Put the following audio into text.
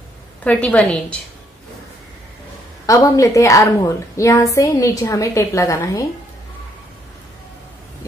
31 inch. अब हम लेते हैं आर्म होल। यहाँ से नीचे हमें टेप लगाना है।